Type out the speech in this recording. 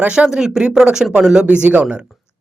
Prashanth Neel pre production పనుల్లో బిజీగా ఉన్నారు.